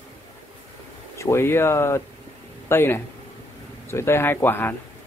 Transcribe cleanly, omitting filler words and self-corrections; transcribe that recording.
Chuối tây này, chuối tây hai quả.